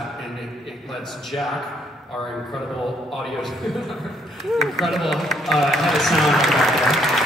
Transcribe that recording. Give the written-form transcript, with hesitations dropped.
And it lets Jack, our incredible audio, incredible head of sound right back there.